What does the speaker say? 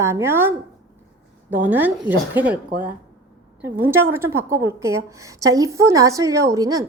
너는 이렇게 될 거야. 문장으로 좀 바꿔볼게요. 자, if not을요, 우리는.